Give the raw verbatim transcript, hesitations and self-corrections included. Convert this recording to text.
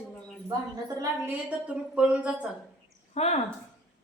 भांडणं तर लागली तर तुम्ही पळून जाचाल. हा.